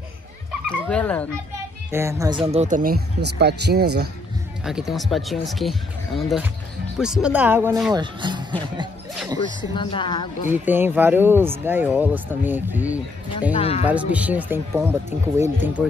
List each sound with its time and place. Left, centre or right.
0.7 s speech: centre
1.9 s speech: centre; by 4.1 s right
4.6 s speech: centre
7.9 s speech: centre
9.6 s a woman's voice: centre
10.5 s speech: centre
13.4 s speech: left
13.8 s speech: centre